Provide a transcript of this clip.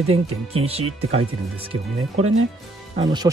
電権禁止って書いてるんですけどもね、これね、初